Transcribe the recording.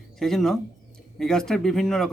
সেই জন্য এই গাছটার বিভিন্ন রকম।